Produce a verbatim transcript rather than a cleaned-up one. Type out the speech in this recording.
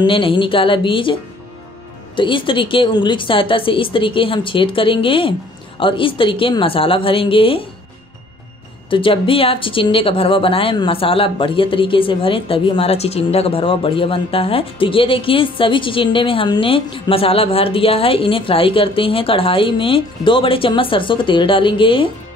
हमने नहीं निकाला बीज। तो इस तरीके उंगली की सहायता से इस तरीके हम छेद करेंगे और इस तरीके मसाला भरेंगे। तो जब भी आप चिचिंडे का भरवा बनाएं, मसाला बढ़िया तरीके से भरें, तभी हमारा चिचिंडा का भरवा बढ़िया बनता है। तो ये देखिए सभी चिचिंडे में हमने मसाला भर दिया है। इन्हें फ्राई करते हैं। कढ़ाई में दो बड़े चम्मच सरसों का तेल डालेंगे।